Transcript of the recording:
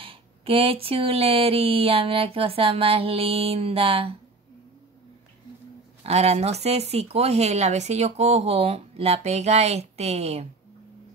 Qué chulería, mira qué cosa más linda. Ahora no sé si coge, a veces yo cojo la pega.